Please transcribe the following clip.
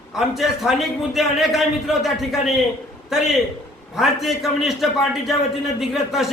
आमचे स्थानिक मुद्दे अनेक आहे मित्र त्या ठिकाणी, तरी भारतीय कम्युनिस्ट पार्टीच्या वतीनं दिग्रस.